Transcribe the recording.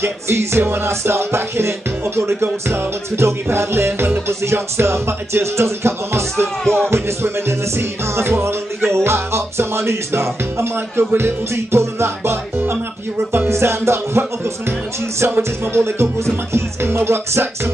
Gets easier when I start backing in. I got a gold star, went to doggy paddling when I was a youngster, but it just doesn't cut the mustard. When you're swimming in the sea, that's why I'll only go out up to my knees now. I might go a little deeper than that, but I'm happier if I can stand up. I've got some ham and cheese sandwiches, my wallet, goggles and my keys in my rucksack.